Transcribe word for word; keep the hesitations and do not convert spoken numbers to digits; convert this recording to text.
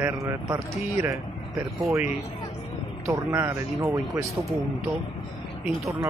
Per partire, per poi tornare di nuovo in questo punto intorno.